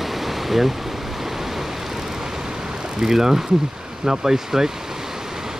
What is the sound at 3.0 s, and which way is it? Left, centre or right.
Speech, centre.